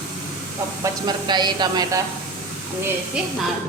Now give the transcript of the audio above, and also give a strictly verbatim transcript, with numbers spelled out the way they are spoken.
పప్పు, పచ్చిమిరపకాయ, టమాటా అన్నీ వేసి నా.